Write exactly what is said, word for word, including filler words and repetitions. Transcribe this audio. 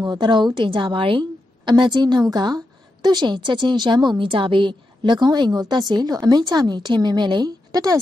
ကိုတတော်ဦးတင်ကြပါတယ်။အမတ်ကြီးနှုတ်ကသူ့ရှင်ချက်ချင်းရမ်းပုံမိကြပြီး ၎င်းအိမ်ကိုတတ်စေလို့အမိန့်ချမည်ထင်ပေမဲ့လေတက်တက်။